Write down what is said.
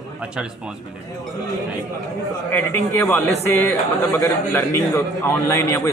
अच्छा रिस्पॉन्स मिलेगा। Thank you. Editing के हवाले से मतलब अगर लर्निंग ऑनलाइन या कोई।